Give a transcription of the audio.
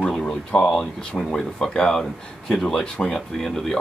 Really, really tall, and you could swing way the fuck out, and kids would like swing up to the end of the